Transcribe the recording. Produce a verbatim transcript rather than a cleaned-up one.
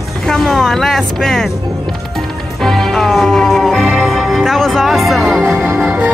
Come on, last spin. Oh, that was awesome.